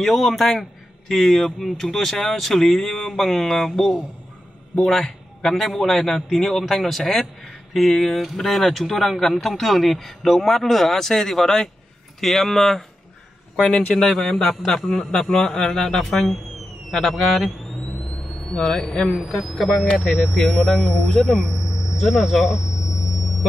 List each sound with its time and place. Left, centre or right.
0.0 s a man's voice: centre
13.6 s a man's voice: left
13.9 s speech: centre
18.6 s a man's voice: centre
18.9 s a man's voice: centre
20.4 s a man's voice: centre
21.5 s speech: centre
23.0 s sonar: centre